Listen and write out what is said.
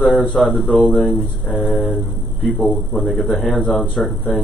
That are inside the buildings, and people, when they get their hands on certain things.